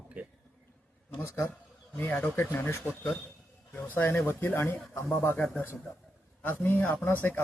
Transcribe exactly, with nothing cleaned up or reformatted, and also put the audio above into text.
Okay. नमस्कार, मी advocate Gyanesh Kotkar, व्यवसायाने वकील आणि आंबा बागायतदारसुद्धा. आज मी आपणास एक.